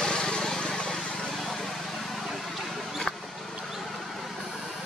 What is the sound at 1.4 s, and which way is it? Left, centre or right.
Vehicle, centre.